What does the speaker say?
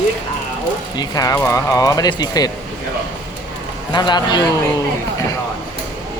สีขาว สีขาวเหรอ อ๋อ ไม่ได้ secret น่ารักอยู่ แครอท